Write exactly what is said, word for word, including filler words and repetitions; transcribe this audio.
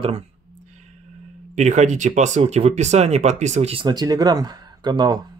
Переходите по ссылке в описании, подписывайтесь на телеграм-канал.